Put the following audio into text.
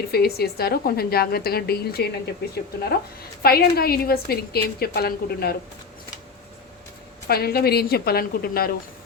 Face చేస్తారు. కొంచెం జాగ్రత్తగా డీల్ చేయండి అని చెప్పేసి చెప్తున్నారు. ఫైనల్గా యూనివర్స్ మీరు ఇంకేం చెప్పాలనుకుంటున్నారు? ఫైనల్గా మీరు ఏం చెప్పాలనుకుంటున్నారు?